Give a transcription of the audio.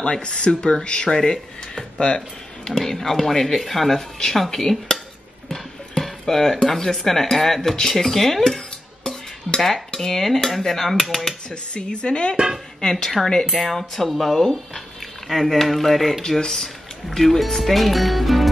Like super shredded, but I mean, I wanted it kind of chunky. But I'm just gonna add the chicken back in, and then I'm going to season it and turn it down to low and then let it just do its thing.